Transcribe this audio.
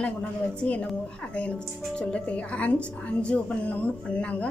கொண்டாந்து வச்சு என்ன அதை எனக்கு சொல்ல தெரியும். அஞ்சு பண்ணணும்னு பண்ணாங்க.